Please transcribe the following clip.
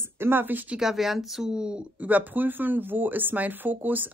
Immer wichtiger werden zu überprüfen, wo ist mein Fokus.